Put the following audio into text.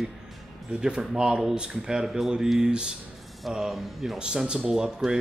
The different models, compatibilities, you know, sensible upgrades.